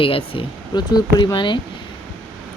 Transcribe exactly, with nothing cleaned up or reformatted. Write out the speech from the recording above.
গেছে প্রচুর পরিমাণে।